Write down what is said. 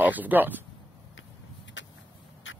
House of God.